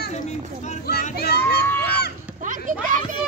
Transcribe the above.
Dankie, Tammy.